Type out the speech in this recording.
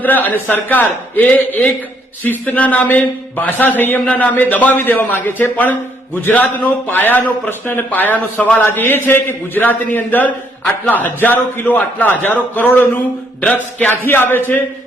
અને સરકાર એ એક શિસ્તના નામે, ભાષા સંયમના નામે દબાવી દેવા માંગે છે. પણ ગુજરાતનો પાયાનો પ્રશ્ન અને પાયાનો સવાલ આજે એ છે કે ગુજરાતની અંદર આટલા હજારો કિલો, આટલા હજારો કરોડોનું ડ્રગ્સ ક્યાંથી આવે છે?